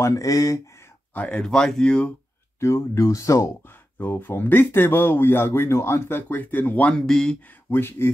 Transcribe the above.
1A, I advise you to do so. So from this table, we are going to answer question 1B, which is